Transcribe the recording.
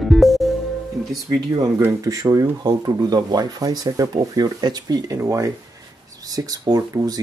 In this video I'm going to show you how to do the Wi-Fi setup of your HP Envy 6420.